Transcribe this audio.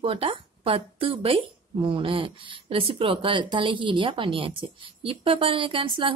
போட்டால் 10/3. ரெசிப்ரோக்கல் தலைகீழியாக பண்ணியாச்சு. இப்போ பாருங்க, கேன்சல்.